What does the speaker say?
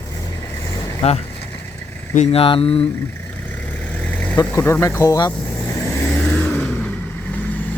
นะ วิ่งงาน รถขุดรถแมคโครครับ